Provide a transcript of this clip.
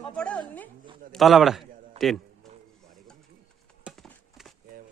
तलबाट 10।